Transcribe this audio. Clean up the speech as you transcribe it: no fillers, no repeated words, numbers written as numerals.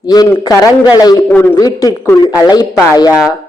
என் கரங்களை உன் வீட்டிற்குள் அழைப்பாயா?